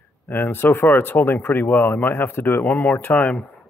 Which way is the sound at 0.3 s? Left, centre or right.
Left.